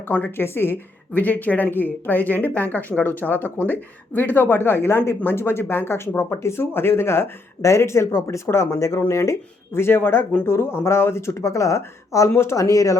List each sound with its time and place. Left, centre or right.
0.3 s speech: left
1.1 s speech: left
8.4 s speech: left
9.0 s speech: left
9.7 s speech: left
12.4 s speech: left